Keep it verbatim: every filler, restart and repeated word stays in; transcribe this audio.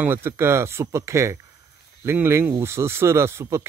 了这个 Super K 零零五十四的 Super。